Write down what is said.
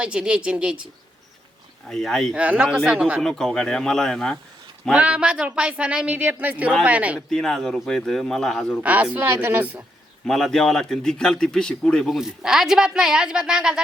पैसे द्यायचे आणि घ्यायचे. आई आई, हा, नको सांगू मला लय डोकं मला. नको खाऊ गाड्या, मला आहे ना. माझ्याजवळ पैसा नाही, मी देत नसते रुपया नाही. माझ्याकडे 3000 रुपये आहेत, मला 1000 रुपये कमी असू नाही तर पडत आहेत. नसू. मला द्यावा लागते. ती काल ती पिशी कुठे बघून दे. अजिबात नाही, अजिबात नाही अंगाला.